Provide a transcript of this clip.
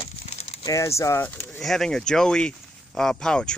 as having a Joey pouch.